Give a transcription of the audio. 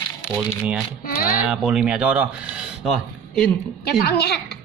Polymer. À, polymer cho rồi. Rồi, in. Cho con nha.